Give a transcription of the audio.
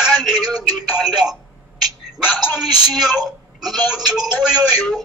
Rendre yo dépendant, bakomisi yo moto oyo.